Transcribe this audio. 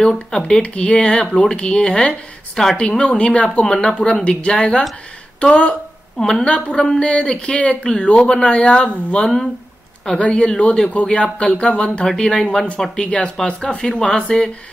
Update किए हैं, upload किए हैं स्टार्टिंग में, उन्हीं में आपको मणप्पुरम दिख जाएगा। तो मणप्पुरम ने देखिए एक लो बनाया वन, अगर ये लो देखोगे आप कल का 139 140 के आसपास का, फिर वहां से